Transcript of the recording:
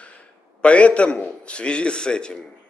Поэтому в связи с этим.